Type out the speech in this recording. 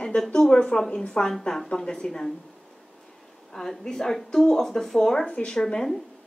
And the two were from Infanta, Pangasinan. These are two of the four fishermen.